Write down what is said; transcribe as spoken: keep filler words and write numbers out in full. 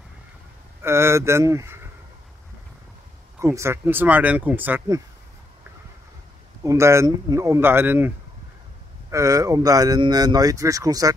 Eh, den konserten som er den konserten. Om det er en, om det er en, eh, om det er en Nightwish-konsert.